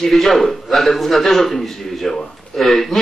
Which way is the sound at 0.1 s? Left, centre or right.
Centre.